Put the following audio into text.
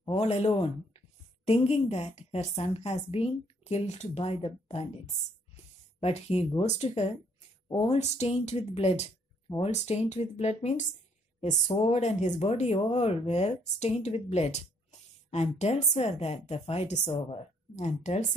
All alone, thinking that her son has been killed by the bandits. But he goes to her all stained with blood. All stained with blood means his sword and his body all were stained with blood, and tells her that the fight is over, and tells